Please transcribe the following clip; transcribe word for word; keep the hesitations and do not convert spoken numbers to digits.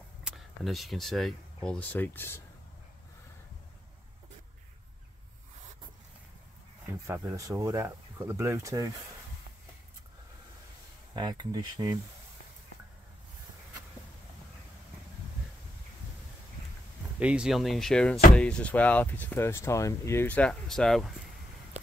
And as you can see, all the seats in fabulous order. We've got the Bluetooth, air conditioning, easy on the insurance these as well if it's a first time user. So.